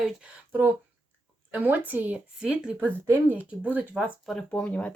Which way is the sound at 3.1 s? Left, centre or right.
Right.